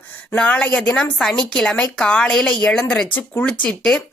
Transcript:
நாளைய தினம் சனிக்கிழமை காலையில எழுந்திருச்சு குளிச்சுட்டு